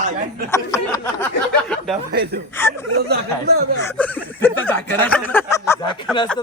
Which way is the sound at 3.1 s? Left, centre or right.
Right.